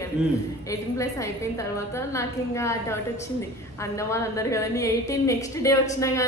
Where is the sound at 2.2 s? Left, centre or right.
Centre.